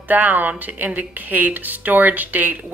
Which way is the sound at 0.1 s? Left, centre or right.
Right.